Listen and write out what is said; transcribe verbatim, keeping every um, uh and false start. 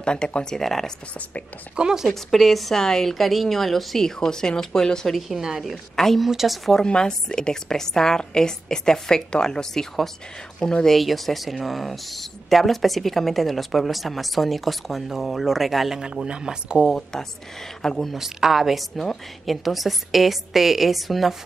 Importante considerar estos aspectos. ¿Cómo se expresa el cariño a los hijos en los pueblos originarios? Hay muchas formas de expresar este afecto a los hijos. Uno de ellos es en los... Te hablo específicamente de los pueblos amazónicos, cuando lo regalan algunas mascotas, algunos aves, ¿no? Y entonces este es una